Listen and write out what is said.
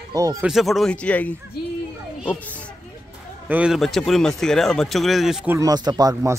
ओ फिर से फोटो खींची जाएगी जी। उप्स, देखो इधर बच्चे पूरी मस्ती कर रहे हैं और बच्चों के लिए स्कूल मस्त है, पार्क मस्त।